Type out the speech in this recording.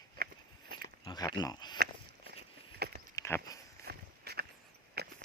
เนาะครับเนาะ ครับ